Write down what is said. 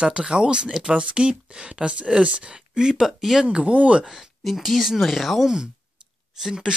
da draußen etwas gibt, dass es über irgendwo in diesem Raum sind.